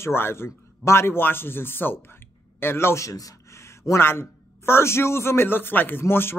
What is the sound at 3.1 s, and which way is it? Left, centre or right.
Speech, left.